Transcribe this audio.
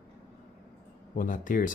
Ou na terça.